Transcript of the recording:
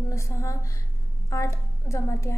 68 जमाती.